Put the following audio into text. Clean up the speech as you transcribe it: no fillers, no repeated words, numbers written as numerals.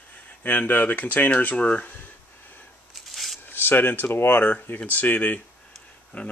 And the containers were set into the water. You can see the, I don't know.